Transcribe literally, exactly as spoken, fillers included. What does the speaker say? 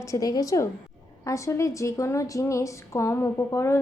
দেখেছো? আসলে যে কোনো জিনিস কম উপকরণ।